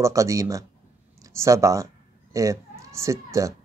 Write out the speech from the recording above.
قديمة. 7 6.